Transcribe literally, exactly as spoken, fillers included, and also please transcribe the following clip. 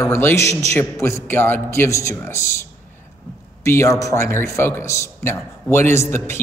Relationship with God gives to us be our primary focus. Now, what is the